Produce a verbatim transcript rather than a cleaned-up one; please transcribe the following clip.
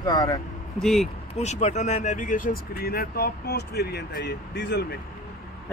Car है। जी। Push button है, navigation screen है, top most variant है ये डीजल में।